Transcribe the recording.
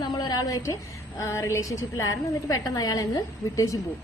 നമ്മൾ ഒരാളുമായിട്ട് റിലേഷൻഷിപ്പിലായിരുന്നു, എന്നിട്ട് പെട്ടെന്ന് അയാളെ അങ്ങ് വിട്ടേച്ചും പോകും.